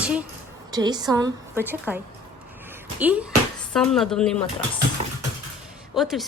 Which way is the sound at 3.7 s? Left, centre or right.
Centre.